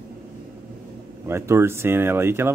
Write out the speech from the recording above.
Vai torcendo ela aí que ela